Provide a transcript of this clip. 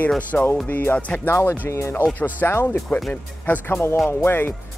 Or so, the technology in ultrasound equipment has come a long way.